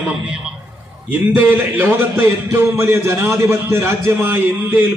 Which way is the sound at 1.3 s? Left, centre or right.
Right.